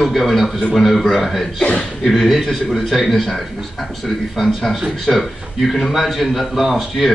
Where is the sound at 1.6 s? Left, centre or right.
Centre.